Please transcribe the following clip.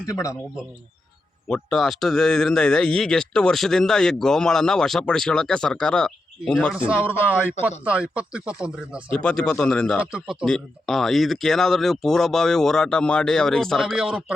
ಒಟ್ಟು ಅಷ್ಟು ಇದರಿಂದ ಇದೆ. ಈಗ ಎಷ್ಟು ವರ್ಷದಿಂದ ಈ ಗೋಮಾಳನ ವಶಪಡಿಸ್ಕೊಳ್ಳೋಕೆ ಸರ್ಕಾರ ಹುಮ್ಮಸ್ಸಿದೆ? 2020, 20 21ರಿಂದ ಸರ್. 20 21ರಿಂದ. 20 21ರಿಂದ. ಇದಕ್ಕೆ ಏನಾದರೂ ನೀವು ಪೂರ್ವಭಾವಿ ಹೋರಾಟ ಮಾಡಿ ಅವರಿಗೆ ಸರ್ಕಾರ ಅವರು.